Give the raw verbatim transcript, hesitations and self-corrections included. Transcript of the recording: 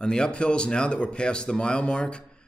On the uphills, now that we're past the mile mark,